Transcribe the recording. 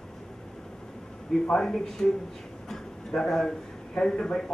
The foreign exchange that are held by